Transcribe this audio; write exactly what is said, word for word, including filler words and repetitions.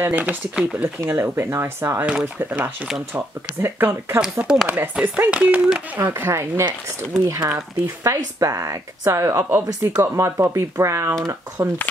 And then just to keep it looking a little bit nicer, I always put the lashes on top because it kind of covers up all my messes. Thank you. Okay, next we have the face bag. So I've obviously got my Bobbi Brown contour.